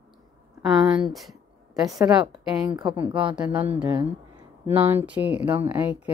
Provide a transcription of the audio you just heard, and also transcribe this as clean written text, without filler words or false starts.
And they're set up in Covent Garden, London, 90 Long Acre.